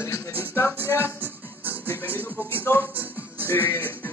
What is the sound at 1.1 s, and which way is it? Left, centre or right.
Music, right.